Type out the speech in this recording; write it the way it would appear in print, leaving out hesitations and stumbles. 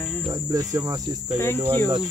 God bless you, my sister. Thank you. Do a lot.